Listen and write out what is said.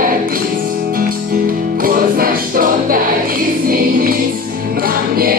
Поздно что-то изменить, нам не.